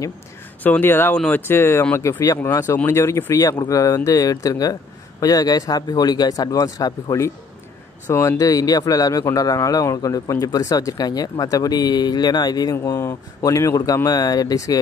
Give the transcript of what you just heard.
So வந்து ஏதாவது ஒன்று வச்சு நமக்கு ஃப்ரீயாக கொடுக்கலாம். ஸோ முடிஞ்ச வரைக்கும் ஃப்ரீயாக கொடுக்குறத வந்து எடுத்துருங்க. Okay guys, happy Holi guys, advance happy Holi. So வந்து இந்தியா ஃபுல்லாக எல்லாருமே கொண்டாடுறதுனால உங்களுக்கு கொஞ்சம் கொஞ்சம் பெருசாக வச்சுருக்காங்க. மற்றபடி இல்லைன்னா இது இதுவும் ஒன்றுமே கொடுக்காம.